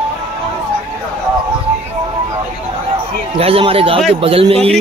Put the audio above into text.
Guys हमारे गांव के बगल में ही।